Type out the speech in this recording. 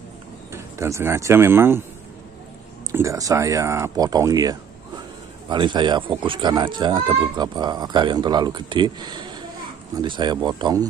Dan sengaja memang nggak saya potongi ya, paling saya fokuskan aja. Ada beberapa akar yang terlalu gede, nanti saya potong.